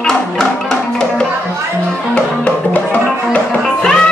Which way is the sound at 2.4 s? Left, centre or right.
Left.